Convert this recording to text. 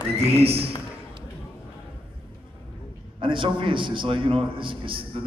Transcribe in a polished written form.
The days. And it's obvious, it's like, you know, it's